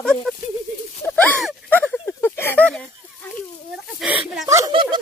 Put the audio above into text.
Sabi niya, ay, oo, kasi wala.